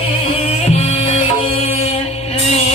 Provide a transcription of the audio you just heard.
(no speech)